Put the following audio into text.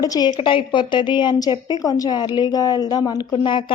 చీకటి అయిపోతుంది అని చెప్పి కొంచెం ఎర్లీగా వెళ్దాం అనుకున్నా.